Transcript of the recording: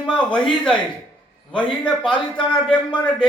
વહી જાય છે, વહીને પાલીતાણા ડેમમાં ને.